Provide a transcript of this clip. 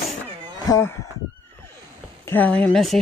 Oh, Callie and Missy.